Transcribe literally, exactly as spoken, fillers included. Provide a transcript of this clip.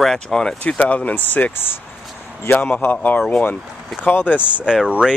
Scratch on it. two thousand six Yamaha R one. They call this a Ray.